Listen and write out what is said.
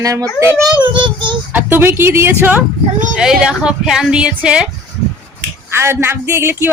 ফ্যানের মধ্যে। আর তুমি কি দিয়েছো? এই দেখো ফ্যান দিয়েছে। আর নাক দিয়ে এগুলো কি?